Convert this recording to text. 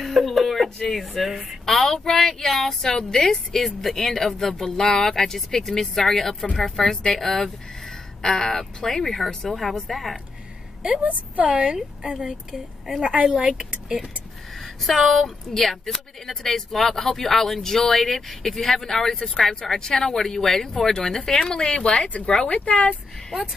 Lord Jesus. All right, y'all. So this is the end of the vlog. I just picked Miss Zaria up from her first day of play rehearsal. How was that? It was fun. I like it. I liked it. So, yeah, this will be the end of today's vlog. I hope you all enjoyed it. If you haven't already subscribed to our channel, what are you waiting for? Join the family. What? Grow with us. What?